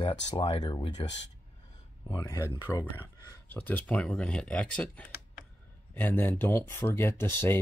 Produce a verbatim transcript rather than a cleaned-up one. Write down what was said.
That slider we just went ahead and programmed. So at this point we're gonna hit exit, and then don't forget to save.